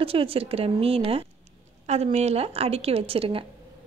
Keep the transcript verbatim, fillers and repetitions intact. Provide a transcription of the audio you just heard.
பொரிச்சு வச்சுருக்கிற மீனை அது மேலே அடுக்கி வச்சுருங்க.